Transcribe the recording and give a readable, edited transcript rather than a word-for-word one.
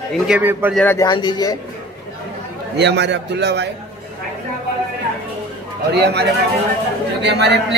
इनके भी ऊपर जरा ध्यान दीजिए। ये हमारे अब्दुल्ला भाई और ये हमारे बाबू जो कि हमारे।